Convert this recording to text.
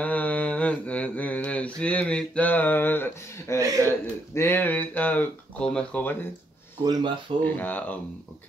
Call my phone, what is it? Call my phone. Ja, okay.